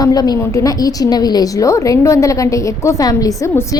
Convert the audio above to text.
మేము ఉంటున్న ఈ చిన్న విలేజ్లో 200 కంటే ఎక్కువ ఫ్యామిలీస్ ముస్లిం.